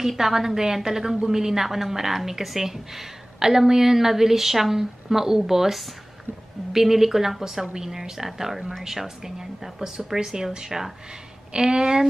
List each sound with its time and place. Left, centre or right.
0.2 s a woman's voice: centre